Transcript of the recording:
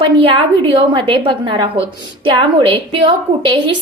आपण या व्हिडिओमध्ये बघणार आहोत. त्यामुळे व्हिडिओ कुठेही